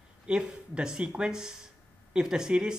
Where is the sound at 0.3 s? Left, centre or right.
Centre.